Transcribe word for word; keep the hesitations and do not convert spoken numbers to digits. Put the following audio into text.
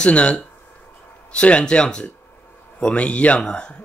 是呢，虽然这样子，我们一样啊。